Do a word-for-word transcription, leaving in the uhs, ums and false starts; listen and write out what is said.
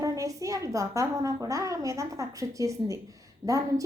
అనేసి వాళ్ళు దొరకకపోయినా కూడా వాళ్ళ మీద అంత కక్ష వచ్చేసింది. దాని నుంచి.